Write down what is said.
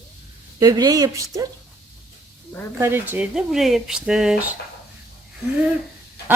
Böbreğe yapıştır. Karaciğeri de buraya yapıştır.